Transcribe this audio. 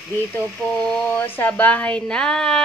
Dito po sa bahay na.